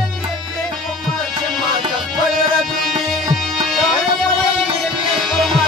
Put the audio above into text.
یې کړې په ما چې ما ته خپل.